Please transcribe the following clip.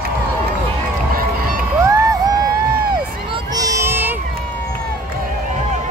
Woohoo! Smokey!